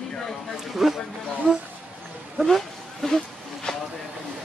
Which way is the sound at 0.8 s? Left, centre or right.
Centre.